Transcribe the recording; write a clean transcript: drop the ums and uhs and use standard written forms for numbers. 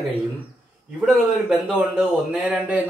കഴിയും. ഇവിടെ ഒരു ബന്ധമുണ്ട് 1 2.